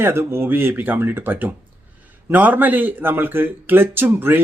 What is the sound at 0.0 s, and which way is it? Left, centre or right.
Speech, right.